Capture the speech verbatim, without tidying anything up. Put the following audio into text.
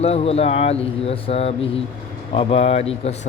আলা আলিহি ওয়া সাহবিহি ওয়া বারিক।